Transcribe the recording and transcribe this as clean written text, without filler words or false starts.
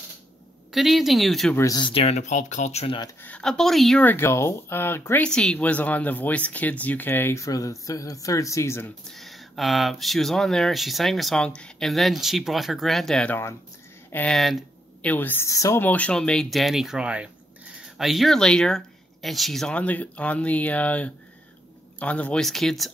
Good evening, YouTubers. This is Darren the Pulp Culture Nut. About a year ago, Gracie was on The Voice Kids UK for the third season. She was on there, she sang her song, and then she brought her granddad on. And it was so emotional, it made Danny cry. A year later, and she's on the Voice Kids.